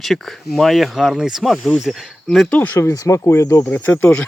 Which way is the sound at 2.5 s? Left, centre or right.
Centre.